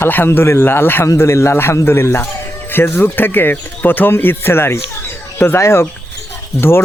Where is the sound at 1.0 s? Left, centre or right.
Left.